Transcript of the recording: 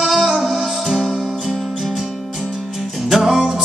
And all the